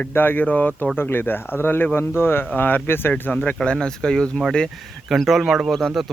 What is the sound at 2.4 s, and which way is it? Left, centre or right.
Speech, left.